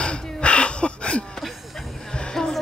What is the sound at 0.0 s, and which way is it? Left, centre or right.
Gasp, left.